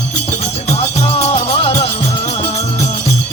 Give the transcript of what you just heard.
Shiva Shiva Kavarana.